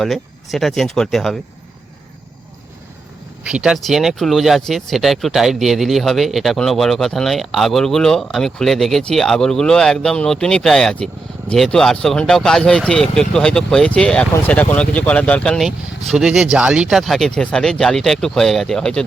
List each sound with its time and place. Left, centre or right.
0.0 s speech: centre
3.4 s speech: centre